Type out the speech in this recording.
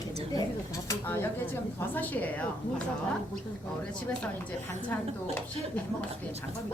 되는데 여기 지금 버섯이에요. 버섯. 우리가 집에서 이제 반찬도 없이 해 먹을 수도 있는 방법이.